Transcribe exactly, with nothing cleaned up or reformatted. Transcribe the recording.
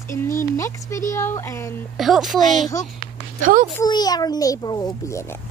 In the next video, and Hopefully, I hope hopefully our neighbor will be in it.